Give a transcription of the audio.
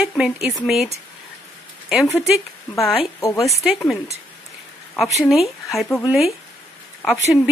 Statement is made emphatic by overstatement. Option A, hyperbole. Option B,